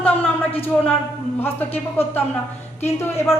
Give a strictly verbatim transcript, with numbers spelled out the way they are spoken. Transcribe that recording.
না, আমরা কিছু ওনার হস্তক্ষেপও করতাম না, কিন্তু এবার।